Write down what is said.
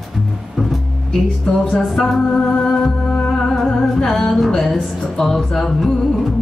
East of the sun and west of the moon.